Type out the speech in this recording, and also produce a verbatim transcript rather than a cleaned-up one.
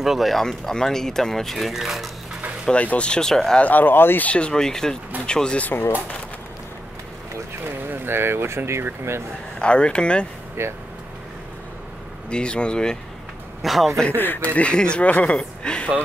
Bro, like I'm, I'm not gonna eat that much either. But like those chips are out of all these chips, bro. You could you chose this one, bro. Which one? Which one do you recommend? I recommend? Yeah. These ones, way. No, I'm like, these, bro.